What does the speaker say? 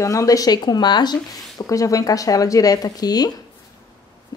Eu não deixei com margem, porque eu já vou encaixar ela direto aqui.